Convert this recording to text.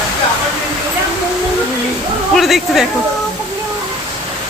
পুরো দেখতে দেখো।